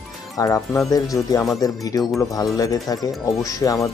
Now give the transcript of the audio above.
আর আপনাদের যদি আমাদের ভিডিওগুলো ভালো লেগে থাকে, অবশ্যই আমাদের।